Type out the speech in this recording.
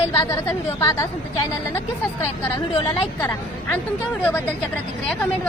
बाजाराचा व्हिडिओ पाहत असेल तर चॅनलला नक्की सबस्क्राईब करा, व्हिडिओला लाईक करा आणि तुमच्या व्हिडिओबद्दलच्या प्रतिक्रिया कमेंट.